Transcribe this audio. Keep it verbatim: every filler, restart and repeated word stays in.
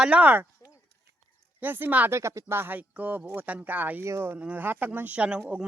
Alar. Yan si mother, kapitbahay ko, buutan kaayo. Nanghatag man siya ng og.